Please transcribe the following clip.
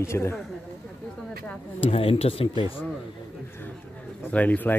Each other. Interesting place. Israeli flag.